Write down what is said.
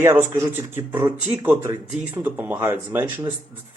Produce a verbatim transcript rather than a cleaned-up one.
Я розкажу тільки про ті, котрі дійсно допомагають зменшити.